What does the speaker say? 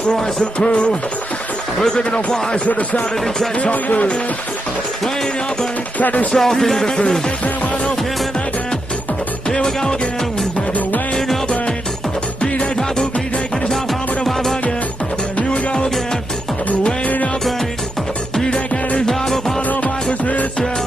Rise and crew. We're bringing the vibes to the sound of DJ Top Crew. Kenny Sharp even crew. Here we go again. We said you're way in your brain. DJ Taco, DJ Kenny Sharp, come with the vibe again. Yeah, here we go again. You're way in your brain. DJ Kenny Sharp upon the mic.